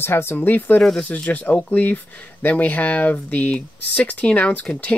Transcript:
Have some leaf litter. This is just oak leaf. Then we have the 16-ounce container.